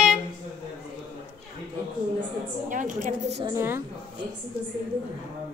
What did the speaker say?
Vediamo che canzone è.